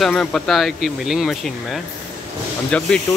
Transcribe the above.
हमें पता है कि मिलिंग मशीन में हम जब भी टूल